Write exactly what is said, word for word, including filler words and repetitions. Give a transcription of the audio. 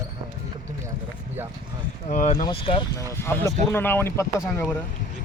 हां, इकडं तुम्ही या जरा. या हां. अ, नमस्कार, आपलं पूर्ण नाव आणि पत्ता सांगा बरं.